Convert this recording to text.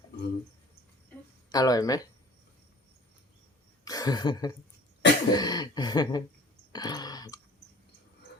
อร่อยไหม?